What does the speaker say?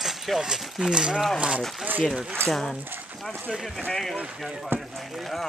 You know how to get her done. I'm still getting the hang of this gunfighter thing.